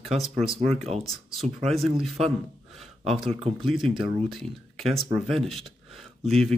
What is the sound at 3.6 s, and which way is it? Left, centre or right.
Speech, centre.